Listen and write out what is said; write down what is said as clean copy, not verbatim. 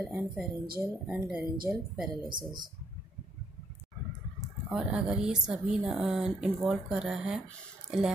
And pharyngeal and laryngeal paralysis. और अगर ये सभी इन्वॉल्व कर रहा है।